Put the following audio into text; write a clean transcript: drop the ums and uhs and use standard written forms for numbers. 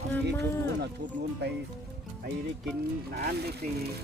งามมาก ชุดนู้นไปได้กินนานได้สี่